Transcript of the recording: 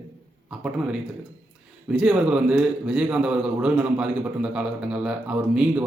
அப்பட்டமாக வெளியே தெரியுது. விஜய் அவர்கள் வந்து விஜயகாந்த் அவர்கள் உடல் நலம் பாதிக்கப்பட்டிருந்த காலகட்டங்களில் அவர் மீண்டு.